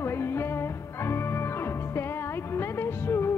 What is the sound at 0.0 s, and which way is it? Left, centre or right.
Music, left.